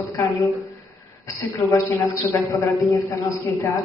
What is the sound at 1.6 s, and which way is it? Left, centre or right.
A man's voice, left.